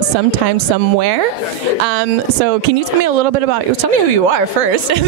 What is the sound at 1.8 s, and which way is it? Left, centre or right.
Speech, right.